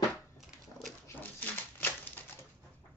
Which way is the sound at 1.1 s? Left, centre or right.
Left.